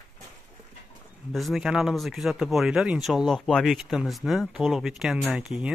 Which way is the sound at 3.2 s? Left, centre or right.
Centre.